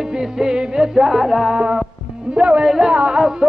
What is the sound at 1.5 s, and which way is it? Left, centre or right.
Music, right.